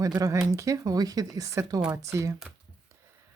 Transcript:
Мої дорогенькі, вихід із ситуації.